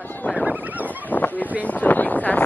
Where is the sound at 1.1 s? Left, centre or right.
Left.